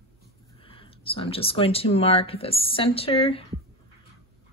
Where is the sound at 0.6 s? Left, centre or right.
Centre.